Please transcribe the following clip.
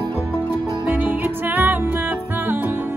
Many a time I thought.